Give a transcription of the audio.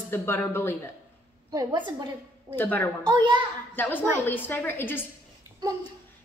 The Butter Believe It. Wait, what's the butter? Wait. The butter one. Oh, yeah. That was my least favorite. It just... Mom.